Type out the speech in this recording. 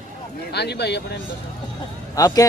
हाँ जी भाई, अपने। आपके?